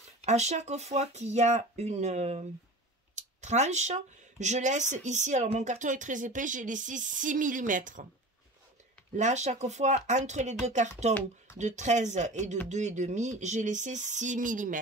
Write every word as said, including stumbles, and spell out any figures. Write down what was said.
À chaque fois qu'il y a une tranche, je laisse ici, alors mon carton est très épais, j'ai laissé six millimètres. Là, chaque fois, entre les deux cartons de treize et de deux virgule cinq, j'ai laissé six millimètres.